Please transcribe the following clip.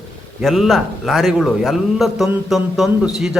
ಎಲ್ಲ ಲಾರಿಗಳು ಎಲ್ಲ ತಂದು ತಂದು ತಂದು ಸೀಜ್.